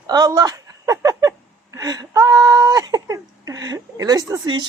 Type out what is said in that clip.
Allah. Ay. Eloş da su iç.